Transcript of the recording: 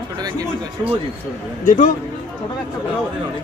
শুভজিৎ। জেঠু।